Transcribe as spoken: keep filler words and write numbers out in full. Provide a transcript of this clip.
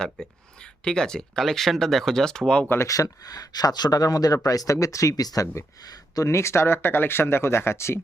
থাকবে, ঠিক আছে? কালেকশানটা দেখো, just wow collection. সাতশো টাকার মধ্যে এটা প্রাইস থাকবে, থ্রি পিস থাকবে। তো নেক্সট আরও একটা কালেকশান দেখো দেখাচ্ছি।